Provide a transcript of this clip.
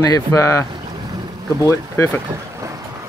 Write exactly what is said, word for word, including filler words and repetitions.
Have uh, good boy, perfect.